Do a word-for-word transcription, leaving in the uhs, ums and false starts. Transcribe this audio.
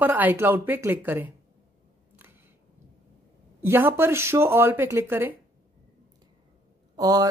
पर आईक्लाउड पे क्लिक करें। यहां पर शो ऑल पे क्लिक करें और।